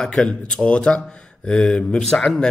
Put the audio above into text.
ማእከል ፀወታ ምብሳዕን ናይ።